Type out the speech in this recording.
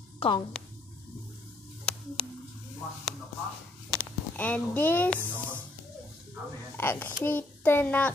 Kong. And this actually turned out.